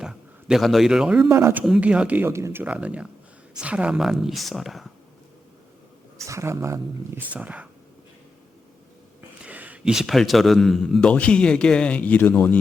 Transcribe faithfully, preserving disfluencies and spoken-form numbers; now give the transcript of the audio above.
내가 너희를 얼마나 존귀하게 여기는 줄 아느냐. 살아만 있어라. 살아만 있어라. 이십팔 절은 너희에게 이르노니.